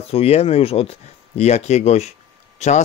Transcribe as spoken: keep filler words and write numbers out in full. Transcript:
Pracujemy już od jakiegoś czasu.